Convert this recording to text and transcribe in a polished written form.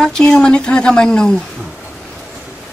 ಪ್ರಾಚೀನ ಮನೆತನದ ಮಣ್ಣು.